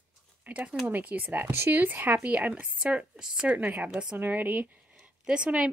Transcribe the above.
I definitely will make use of that. Choose Happy. I'm certain I have this one already. This one I